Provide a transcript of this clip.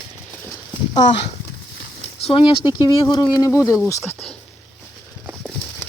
А соняшників Ігорові не буде лускати.